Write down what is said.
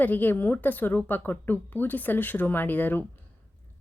ದೇವರಿಗೆ ಮೂರ್ತ ಸ್ವರೂಪ ಕೊಟ್ಟು ಪೂಜಿಸಲು ಶುರು ಮಾಡಿದರು.